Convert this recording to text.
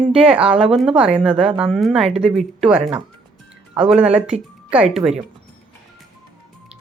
ഇതിന്റെ അളവെന്ന് പറയുന്നത് നന്നായിട്ടിത് വിട്ടു വരണം, അതുപോലെ നല്ല തിക്കായിട്ട് വരും.